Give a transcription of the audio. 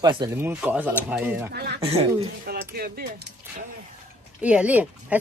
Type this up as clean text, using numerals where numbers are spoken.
ပှၤစလမုၢ်ကိးစလဖးယဲနီၤ. ယလံ.